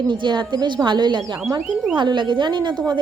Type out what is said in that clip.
নিজের হাতে বেশ ভালোই লাগে, আমার কিন্তু ভালো লাগে, জানি না তোমাদের।